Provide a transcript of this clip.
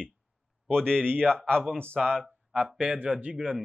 Poderia avançar a pedra de granito.